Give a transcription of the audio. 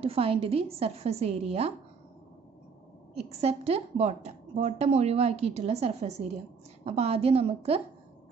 To find the surface area except bottom, bottom ഒഴിവാക്കിയിട്ടുള്ള surface area. അപ്പോൾ ആദ്യം നമുക്ക്